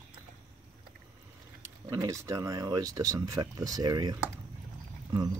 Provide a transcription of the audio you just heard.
When he's done, I always disinfect this area. A little